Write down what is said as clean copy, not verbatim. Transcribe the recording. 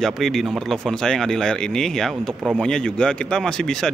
Japri di nomor telepon saya yang ada di layar ini ya. Untuk promonya juga kita masih bisa.